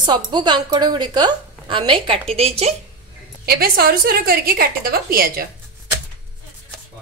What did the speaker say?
ସବୁ କାଙ୍କଡ଼ ଗୁଡ଼ିକ ଆମେ କାଟି ଦେଇଛେ। ଏବେ ସରୁ ସରୁ କରିକି କାଟିଦେବା ପିଆଜ।